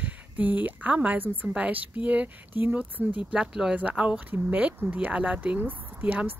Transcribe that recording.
Die Ameisen zum Beispiel, die nutzen die Blattläuse auch, die melken die allerdings. Die haben es